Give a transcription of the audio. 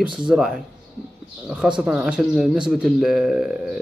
الجبس الزراعي، خاصة عشان نسبة.